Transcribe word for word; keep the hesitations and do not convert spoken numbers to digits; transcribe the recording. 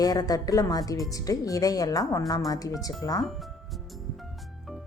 வேறு தட்டில் மாற்றி வச்சுட்டு இதையெல்லாம் ஒன்றா மாற்றி வச்சுக்கலாம்.